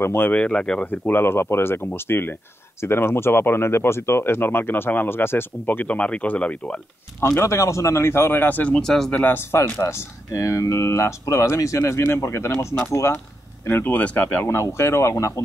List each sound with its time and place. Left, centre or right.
0.0 s speech: left
0.3 s speech: left
1.1 s speech: left
5.9 s speech: left
7.3 s speech: left
8.7 s speech: centre
9.1 s speech: left
9.8 s speech: left
12.3 s speech: left
13.7 s speech: left
13.9 s speech: left
14.4 s speech: left